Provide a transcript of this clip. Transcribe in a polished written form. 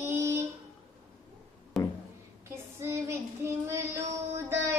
किस विधि मिलूं।